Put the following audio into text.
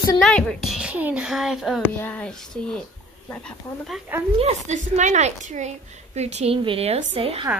It's a night routine. Oh yeah, I see my papa on the back. Yes, this is my night routine video. Say hi.